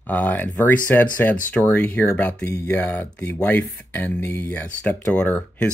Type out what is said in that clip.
And very sad, sad story here about the wife and the stepdaughter, his